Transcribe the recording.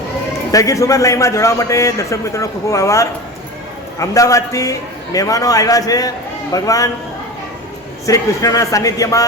ગીર સોમનાથ લાઈવમાં જોડાવા માટે દર્શક મિત્રોનો ખૂબ ખૂબ આભાર. અમદાવાદથી મહેમાનો આવ્યા છે ભગવાન શ્રી કૃષ્ણના સાનિધ્યમાં.